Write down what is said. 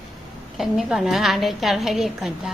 แค่นี้ก่อนนะคะเดี๋ยวจัดให้เด็กก่อนจ้า